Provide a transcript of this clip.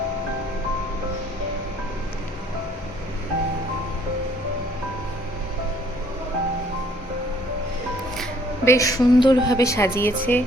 বেশ সুন্দরভাবে সাজিয়েছে।